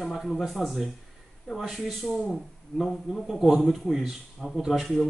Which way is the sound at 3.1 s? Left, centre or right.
Centre.